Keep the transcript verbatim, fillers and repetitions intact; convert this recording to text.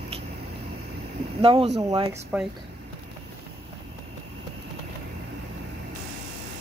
That was a lag spike.